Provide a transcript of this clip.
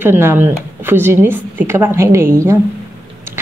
Phần fuzziness thì các bạn hãy để ý nhá.